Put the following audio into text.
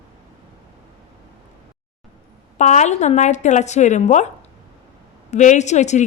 പാൽ നന്നായി തിളച്ച് വരുമ്പോൾ വേവിച്ച് വെച്ചിരിക്കുന്ന